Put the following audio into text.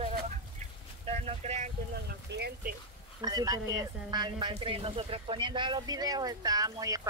Pero no crean que uno no siente. Además Pues sí, pero ya saben, que va a creer nosotros poniendo los videos estábamos y.